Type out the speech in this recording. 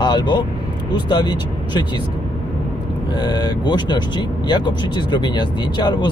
Albo ustawić przycisk głośności jako przycisk robienia zdjęcia albo